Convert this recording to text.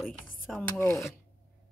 Xong rồi.